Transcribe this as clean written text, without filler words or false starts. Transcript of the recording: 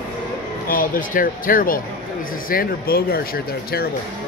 Oh, there's terrible. There's a Xander Bogaerts shirt there. Terrible.